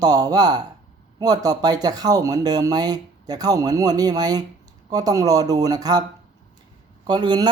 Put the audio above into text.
ต่อว่างวดต่อไปจะเข้าเหมือนเดิมไหม จะเข้าเหมือนงวดนี้ไหม ก็ต้องรอดูนะครับ ก่อนอื่นนะ